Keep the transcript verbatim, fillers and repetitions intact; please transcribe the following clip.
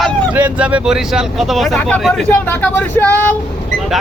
Train যাবে বরিশাল কত বছর পরে? ঢাকা বরিশাল, ঢাকা বরিশাল।